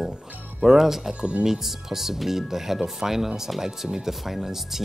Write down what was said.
Whereas I could meet possibly the head of finance, I like to meet the finance team.